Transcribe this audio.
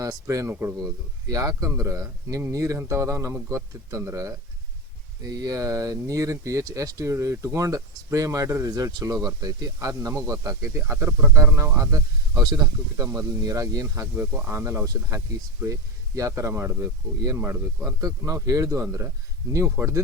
ಸ್ಪ್ರೇನು ಕೊಡ್ಬೋದು. ಯಾಕಂದ್ರೆ ನಿಮ್ಮ ನೀರು ಎಂಥವದಾವ ನಮಗೆ ಗೊತ್ತಿತ್ತಂದ್ರೆ, ನೀರಿನ pH ಎಷ್ಟು ಇಟ್ಕೊಂಡು ಸ್ಪ್ರೇ ಮಾಡಿದ್ರೆ ರಿಸಲ್ಟ್ ಚಲೋ ಬರ್ತೈತಿ, ಅದು ನಮಗೆ ಗೊತ್ತಾಕೈತಿ. ಅದ್ರ ಪ್ರಕಾರ ನಾವು ಅದು ಔಷಧ ಹಾಕೋಕ್ಕಿಂತ ಮೊದಲು ನೀರಾಗ ಏನು ಹಾಕಬೇಕು, ಆಮೇಲೆ ಔಷಧ ಹಾಕಿ ಸ್ಪ್ರೇ ಯಾವ ಥರ ಮಾಡಬೇಕು, ಏನು ಮಾಡಬೇಕು ಅಂತ ನಾವು ಹೇಳ್ದು ಅಂದ್ರೆ ನೀವು ಹೊಡೆದಿದ್ದ.